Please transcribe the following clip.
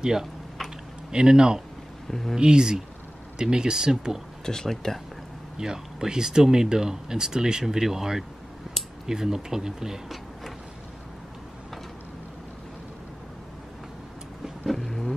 Yeah. In and out. Easy. They make it simple. Just like that. Yeah, but he still made the installation video hard, even though plug and play.